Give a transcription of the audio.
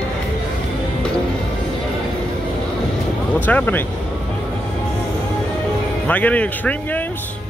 What's happening? Am I getting extreme games?